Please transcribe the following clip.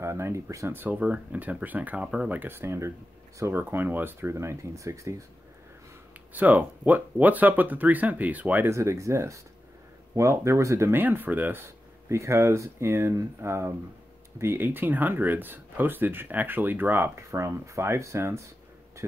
90% silver and 10% copper, like a standard silver coin was through the 1960s. So, what's up with the 3-cent piece? Why does it exist? Well, there was a demand for this because in the 1800s, postage actually dropped from 5 cents to